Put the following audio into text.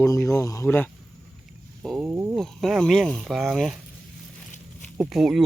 นพี่น้องดูนะ โอ้งามเฮียงปลาไหม อุปุอยู่